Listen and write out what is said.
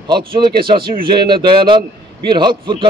Halkçılık esası üzerine dayanan bir halk fırkası.